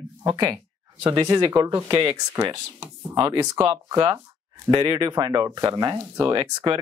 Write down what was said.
Okay, so this is equal to k x square और इसको आपका derivative find out करना है। So x square.